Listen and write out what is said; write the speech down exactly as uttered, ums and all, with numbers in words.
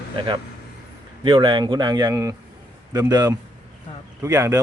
นะครับ เรี่ยวแรงคุณอังยังเดิม ครับ ๆ ทุกอย่างเดิม